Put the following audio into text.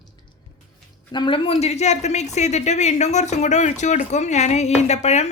നമ്മൾ മുന്തിരി ചേർത്ത് മിക്സ് ചെയ്തിട്ട് വീണ്ടും കുറച്ചും കൂടെ ഒഴിച്ചു കൊടുക്കും. ഞാൻ ഈന്തപ്പഴം